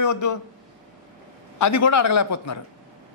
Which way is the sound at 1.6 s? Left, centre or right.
Left.